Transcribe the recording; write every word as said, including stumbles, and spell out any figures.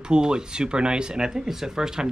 Pool, it's super nice, and I think it's the first time.